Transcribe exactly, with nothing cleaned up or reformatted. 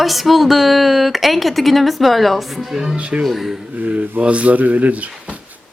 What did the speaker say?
Hoş bulduk. En kötü günümüz böyle olsun. Şey oluyor, e, bazıları öyledir.